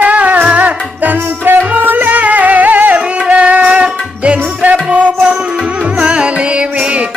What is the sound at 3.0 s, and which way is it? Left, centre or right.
Music, right.